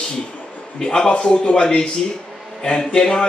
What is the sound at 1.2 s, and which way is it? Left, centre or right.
Speech, left.